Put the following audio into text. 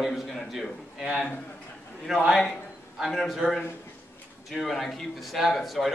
He was going to do. And, you know, I'm an observant Jew and I keep the Sabbath, so I